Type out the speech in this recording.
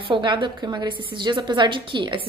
Folgada, porque eu emagreci esses dias, apesar de que esses